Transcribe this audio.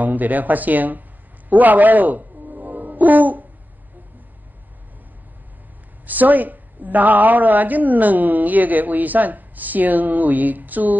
伫咧发生，有啊无？有。所以留落来这2亿个遗产，成为主。